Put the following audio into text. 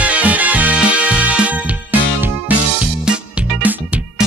(no speech)